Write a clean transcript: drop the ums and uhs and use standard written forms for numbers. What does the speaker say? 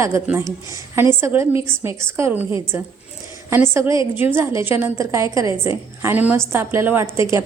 लागत नाही. आणि सगळं मिक्स मिक्स करून घ्यायचं. आणि सगळं एकजीव झाल्याच्या नंतर काय करायचं आहे आणि मस्त आपल्याला वाटतं की.